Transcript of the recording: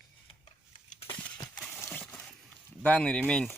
Данный ремень